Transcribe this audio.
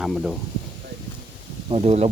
มาดู มาดูระ